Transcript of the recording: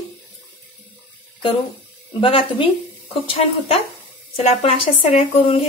करू बघा तुम्ही, खूप छान होतात. चला आपण अशा सगळ्या करून घ्या.